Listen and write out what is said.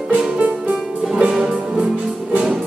(no speech)